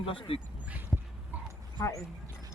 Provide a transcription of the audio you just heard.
Plastic. Kain.